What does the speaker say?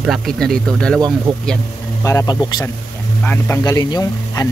Bracket niya dito, dalawang hook yan para pagbuksan. Yan. Paano tanggalin yung handle.